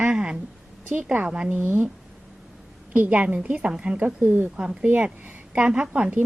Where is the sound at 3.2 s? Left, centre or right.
Right.